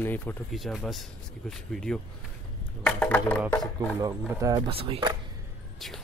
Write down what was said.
नहीं फ़ोटो खींचा, बस इसकी कुछ वीडियो आपने जो आप सबको व्लॉग में बताया, बस वही।